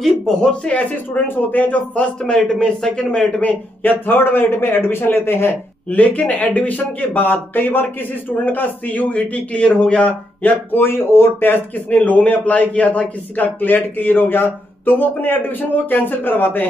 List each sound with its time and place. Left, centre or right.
0.0 s a man's voice: centre
0.7 s speech: left
2.0 s a man's voice: centre
3.3 s speech: left
4.0 s speech: left
5.9 s speech: left
7.0 s speech: left
10.4 s speech: left